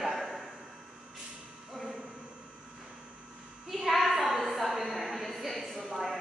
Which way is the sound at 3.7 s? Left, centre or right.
Centre.